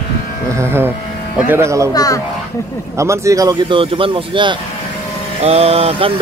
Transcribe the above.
Oke dah kalau gitu. Aman sih kalau gitu. Cuman maksudnya kan.